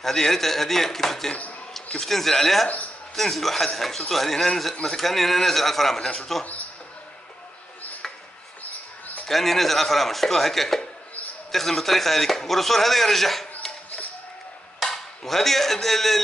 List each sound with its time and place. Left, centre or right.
0.0 s speech: centre
5.9 s a man's voice: left
9.3 s speech: centre
14.8 s dishes: centre